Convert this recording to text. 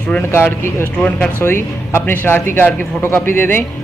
Student card, sorry, अपने शनाख्ती card की photocopy दे दें।